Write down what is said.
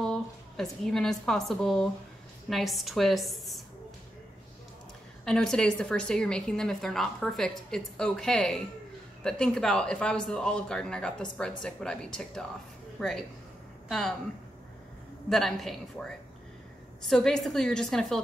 As even as possible, nice twists. I know today's the first day you're making them. If they're not perfect, it's okay. But think about if I was at the Olive Garden, I got this breadstick, would I be ticked off, right? That I'm paying for it. So basically you're just gonna fill